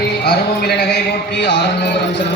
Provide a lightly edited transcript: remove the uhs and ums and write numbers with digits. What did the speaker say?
அருவம் இளநகை போற்றி, ஆரண்யபுரம்.